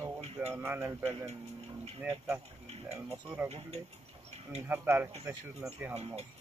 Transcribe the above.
أول معنا المياه بتاعت الماسورة قبلي، النهارده على كده شفنا فيها النور.